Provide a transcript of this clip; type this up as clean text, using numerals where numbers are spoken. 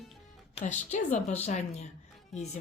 Та ще за бажання візьмемо.